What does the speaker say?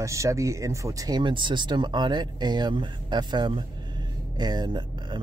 Chevy infotainment system on it, AM, FM, and I'm